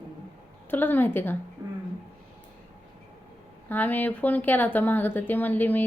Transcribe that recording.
तुलाच माहिती का? आम्ही फोन केला होता मागं, तर ती म्हणली मी.